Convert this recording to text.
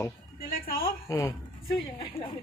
จะเลข2 อืม ซื้อยังไงเรา